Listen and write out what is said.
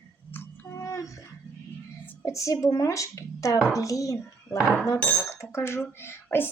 Оці бумажки, та блін, ладно, так покажу. Ось.